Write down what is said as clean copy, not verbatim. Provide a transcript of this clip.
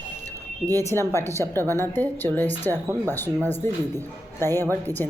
গিয়েছিলাম পাটিসাপটা বানাতে, চলে এসছে এখন বাসন মাজতে দিদি, তাই আবার কিচেন।